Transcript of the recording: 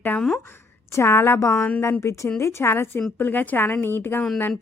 చాలా బాగుంది అనిపించింది. చాలా సింపుల్గా చాలా నీట్గా ఉందనిపించింది.